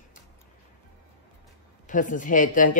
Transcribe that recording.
Person's head.